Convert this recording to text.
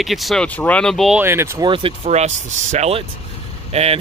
Make it so it's runnable and it's worth it for us to sell it. And